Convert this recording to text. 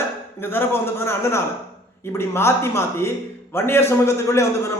இந்த தரப்பை வந்து பார்த்தீங்கன்னா அண்ணனால, இப்படி மாத்தி மாத்தி வன்னியர் சமூகத்துக்குள்ளே வந்து பார்த்தீங்கன்னா.